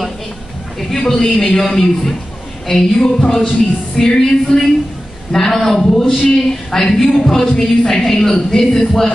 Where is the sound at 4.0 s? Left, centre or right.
Centre.